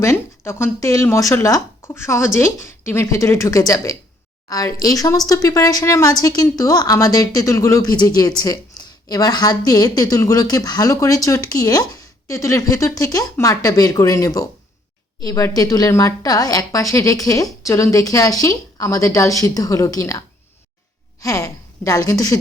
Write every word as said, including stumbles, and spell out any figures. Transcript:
তখন তেল মশলা খুব সহজেই ডিমের ভেতরে ঢুকে যাবে। আর এই সমস্ত প্রিপারেশনের মাঝে কিন্তু আমাদের তেঁতুলগুলো ভিজে গিয়েছে। এবার হাত দিয়ে তেঁতুলগুলোকে ভালো করে চটকিয়ে তেঁতুলের ভেতর থেকে মাঠটা বের করে নেব। এবার তেঁতুলের মাঠটা একপাশে রেখে চলুন দেখে আসি আমাদের ডাল সিদ্ধ হলো কি না। হ্যাঁ, ডাল কিন্তু সিদ্ধ।